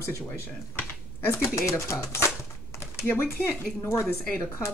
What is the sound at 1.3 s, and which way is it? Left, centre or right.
A woman's voice, left.